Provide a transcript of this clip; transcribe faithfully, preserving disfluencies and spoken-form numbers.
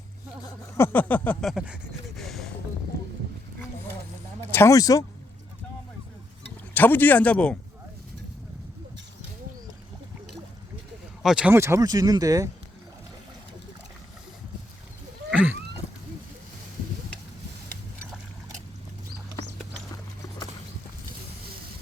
장어 있어? 잡으지 안 잡어? 아, 장어 잡을 수 있는데.